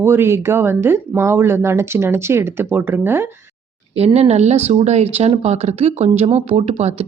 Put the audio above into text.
ஒவ்வொரு எக்காக வந்து மாவில் நனைச்சி நனைச்சி எடுத்து போட்டுருங்க. எண்ணெய் நல்லா சூடாயிருச்சான்னு பார்க்குறதுக்கு கொஞ்சமாக போட்டு பார்த்துட்டு.